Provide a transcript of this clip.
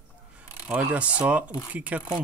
Olha só o que que acontece.